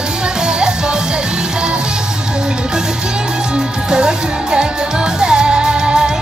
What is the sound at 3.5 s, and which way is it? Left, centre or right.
Music, right.